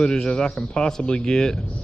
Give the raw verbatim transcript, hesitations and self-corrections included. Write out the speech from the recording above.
Footage as I can possibly get.